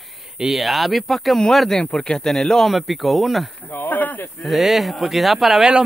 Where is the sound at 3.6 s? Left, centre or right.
Left.